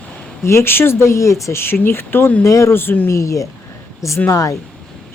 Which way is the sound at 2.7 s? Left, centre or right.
Left.